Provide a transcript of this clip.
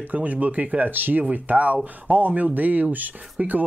Reclamo de bloqueio criativo e tal. Oh, meu Deus, o que que eu vou